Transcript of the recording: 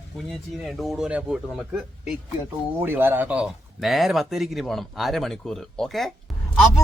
കുഞ്ഞച്ചീനെ ഡൂഡുവിനെ പോയിട്ട് നമുക്ക് പിക്ക് ഓടി വരാട്ടോ. നേരെ ബത്തേരിക്കിനി പോണം, അരമണിക്കൂർ. ഓക്കെ. അപ്പൊ.